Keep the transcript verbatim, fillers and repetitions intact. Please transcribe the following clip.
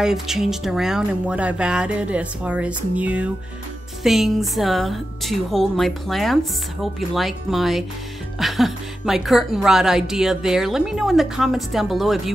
I've changed around and what I've added as far as new things uh, to hold my plants. Hope you liked my my curtain rod idea there. Let me know in the comments down below if you